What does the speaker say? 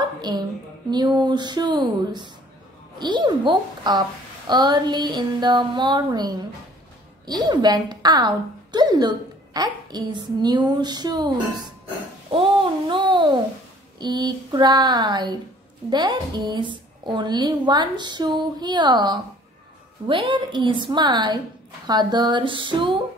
Him new shoes. He woke up early in the morning. He went out to look at his new shoes. "Oh no," he cried. "There is only one shoe here. Where is my other shoe?"